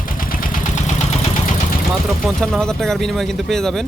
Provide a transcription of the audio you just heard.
মাত্র 55,000 টাকার বিনিময়ে কিন্তু পেয়ে যাবেন।